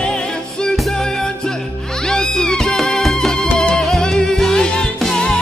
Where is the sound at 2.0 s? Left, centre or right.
Centre.